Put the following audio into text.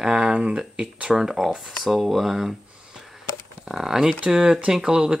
And it turned off. So I need to think a little bit.